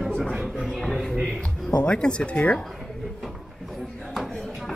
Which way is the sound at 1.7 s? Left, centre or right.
Centre.